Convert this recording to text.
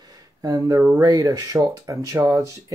And the Raider shot and charged